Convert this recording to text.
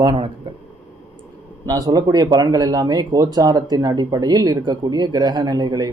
வணக்கங்கள். நான் சொல்லக்கூடிய பலன்கள் எல்லாமே கோச்சாரத்தின் அடிப்படையில் இருக்கக்கூடிய கிரக நிலைகளை